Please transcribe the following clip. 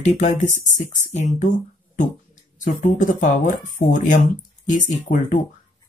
Multiply this 6 into 2. So 2 to the power 4m is equal to